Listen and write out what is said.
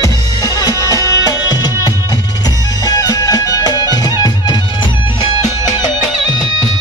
(no speech)